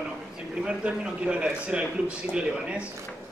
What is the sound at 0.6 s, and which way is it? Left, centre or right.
A man's voice, centre.